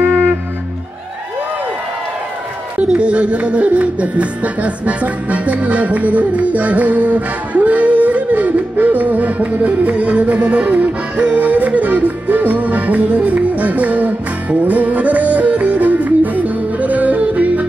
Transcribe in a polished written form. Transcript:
Der Fistekass mit Zappenteller.